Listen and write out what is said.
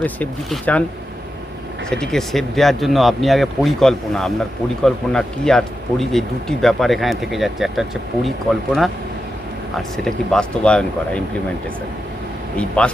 Shape দিতে চান, সেটিকে শেপ দেওয়ার জন্য আপনি আগে পরিকল্পনা, আপনার পরিকল্পনা কী, আর এই দুটি ব্যাপার এখানে থেকে যাচ্ছে। একটা হচ্ছে পরিকল্পনা, আর সেটা কি বাস্তবায়ন করা, ইমপ্লিমেন্টেশন। এই।